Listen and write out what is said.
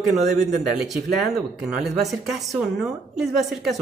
Que no deben de andarle chiflando, porque no les va a hacer caso, no les va a hacer caso.